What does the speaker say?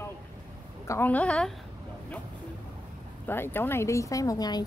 Còn nữa hả? Đấy, chỗ này đi phải một ngày.